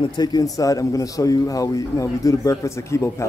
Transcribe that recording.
I'm gonna take you inside. I'm gonna show you how we do the breakfast at Kibo Palace.